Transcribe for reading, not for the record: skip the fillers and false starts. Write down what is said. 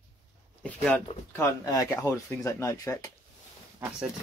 If you can't get hold of things like nitric acid.